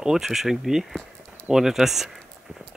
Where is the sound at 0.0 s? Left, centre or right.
Centre.